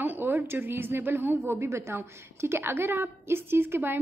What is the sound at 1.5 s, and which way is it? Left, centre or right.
A woman's voice, right.